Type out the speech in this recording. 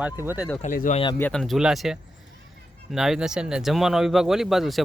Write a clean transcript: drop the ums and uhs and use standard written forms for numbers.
બહારથી બતાવી દો ખાલી. જો અહીંયા બે ત્રણ ઝૂલા છે ને આવી રીતના છે ને જમવાનો વિભાગ ઓલી બાજુ છે.